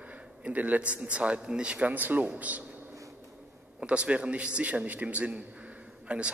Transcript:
in den letzten Zeiten nicht ganz los. Und das wäre sicher nicht im Sinn eines